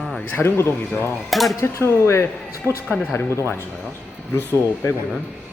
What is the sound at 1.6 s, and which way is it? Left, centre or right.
Speech, left.